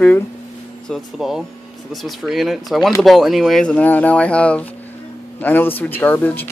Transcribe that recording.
Food. So that's the ball. So this was free in it. So I wanted the ball anyways, and now I have, I know this food's garbage,